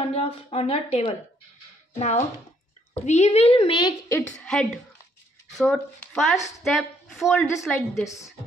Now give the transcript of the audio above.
On your table. Now we will make its head. So first step, fold this like this.